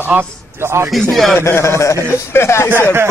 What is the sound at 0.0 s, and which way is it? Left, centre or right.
Speech, right.